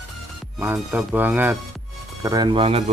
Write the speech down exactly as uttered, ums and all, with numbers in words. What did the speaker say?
Mantap banget, keren banget.